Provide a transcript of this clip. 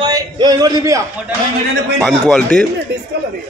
An quality.